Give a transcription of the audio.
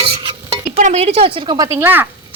இப்போ நம்ம இடிச்சு வச்சிருக்கோம் பார்த்தீங்களா?